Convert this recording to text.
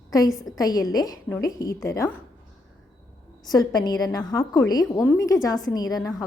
ಕೈಯಲ್ಲೇ ನೋಡಿ ಈ ಥರ ಸ್ವಲ್ಪ ನೀರನ್ನು ಹಾಕ್ಕೊಳ್ಳಿ. ಒಮ್ಮೆಗೆ ಜಾಸ್ತಿ ನೀರನ್ನು.